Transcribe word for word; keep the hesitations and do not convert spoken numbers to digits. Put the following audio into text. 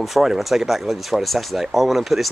On Friday, when I take it back, like this Friday, Saturday, I want to put this.